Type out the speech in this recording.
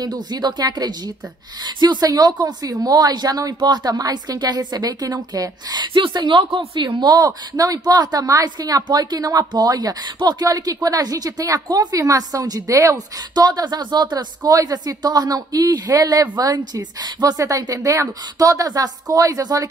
Duvida ou quem acredita. Se o Senhor confirmou, aí já não importa mais quem quer receber e quem não quer. Se o Senhor confirmou, não importa mais quem apoia e quem não apoia. Porque olha que quando a gente tem a confirmação de Deus, todas as outras coisas se tornam irrelevantes. Você está entendendo? Todas as coisas, olha.